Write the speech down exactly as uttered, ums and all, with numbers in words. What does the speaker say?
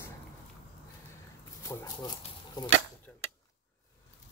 Hola, bueno, ¿cómo estás?